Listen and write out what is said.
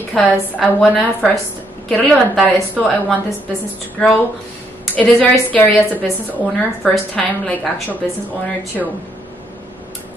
Because I wanna first, quiero levantar esto. I want this business to grow. It is very scary as a business owner, first time like actual business owner, to